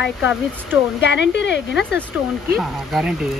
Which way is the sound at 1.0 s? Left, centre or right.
Left.